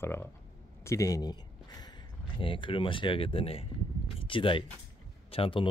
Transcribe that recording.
から綺麗に、車仕上げてね、1台ちゃんと乗